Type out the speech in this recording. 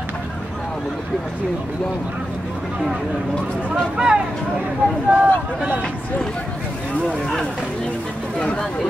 Vamos, no pierdas tiempo, ya.